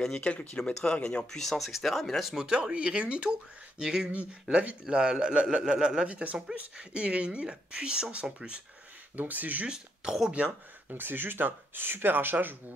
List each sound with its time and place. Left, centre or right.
0.2 s speech: left
1.3 s speech: centre
2.3 s a man's voice: centre
9.1 s speech: right
10.4 s speech: right
10.9 s speech: right